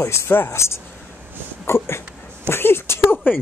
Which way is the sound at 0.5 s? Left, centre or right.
Left.